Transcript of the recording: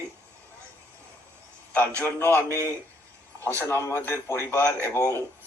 তার জন্য আমি হোসেন আহমেদের পরিবার এবং